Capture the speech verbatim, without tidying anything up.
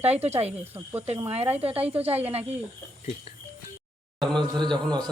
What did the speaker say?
এটাই তো চাইবে সব, প্রত্যেক মায়েরাই তো এটাই তো চাইবে নাকি? ঠিক। চার মাস ধরে যখন।